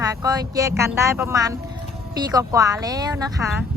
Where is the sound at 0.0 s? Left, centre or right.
Centre.